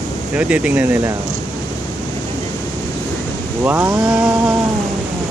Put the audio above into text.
So, titingnan nila. Oh. Wow!